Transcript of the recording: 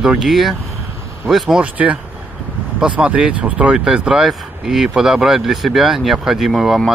Другие, вы сможете посмотреть, устроить тест-драйв и подобрать для себя необходимую вам модель.